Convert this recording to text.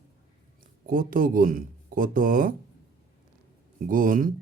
কত গুণ, কত গুণ।